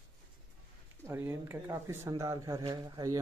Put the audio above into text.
और ये इनका काफ़ी शानदार घर है। आइए।